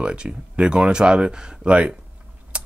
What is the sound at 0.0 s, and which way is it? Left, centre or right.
Speech, right.